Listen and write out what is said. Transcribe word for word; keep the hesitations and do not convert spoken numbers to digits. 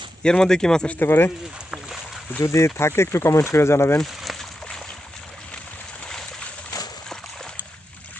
এর মধ্যে কি মাছ আসতে পারে? যদি থাকে একটু কমেন্ট করে জানাবেন।